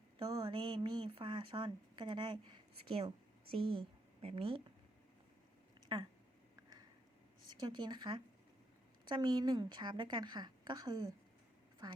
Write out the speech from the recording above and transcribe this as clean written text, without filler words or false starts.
โด เร มี ฟา ซอน ก็จะได้สเกล G แบบนี้ อ่ะ สเกล G นะคะ จะมี1 sharp ด้วยกันค่ะ ก็คือ ฝา